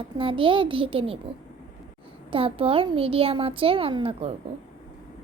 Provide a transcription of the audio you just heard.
ঢাকনা দিয়ে ঢেকে নিব। তারপর মিডিয়াম আঁচে রান্না করব।